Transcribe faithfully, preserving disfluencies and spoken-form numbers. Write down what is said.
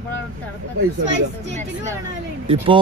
ഇപ്പോ.